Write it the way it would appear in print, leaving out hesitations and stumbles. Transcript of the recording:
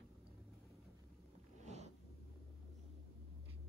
(no speech)